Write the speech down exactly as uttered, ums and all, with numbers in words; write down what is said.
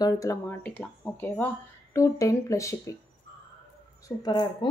கழுத்தில் மாட்டிக்கலாம், ஓகேவா? Two ten plus shipping. சூப்பராக இருக்கும்.